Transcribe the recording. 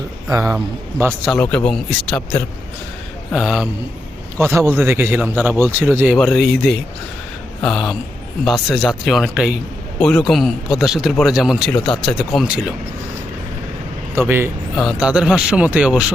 বাস চালক এবং স্টাফদের কথা বলতে দেখেছিলাম, তারা বলছিল যে এবারের ঈদে বাসে যাত্রী অনেকটাই ওই রকম পদ্মা সেতুর পরে যেমন ছিল তার চাইতে কম ছিল। তবে তাদের ভাষ্য মতে অবশ্য।